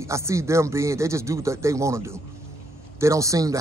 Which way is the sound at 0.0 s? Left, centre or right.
Centre.